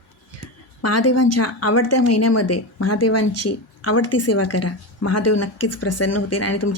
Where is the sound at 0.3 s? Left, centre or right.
Left.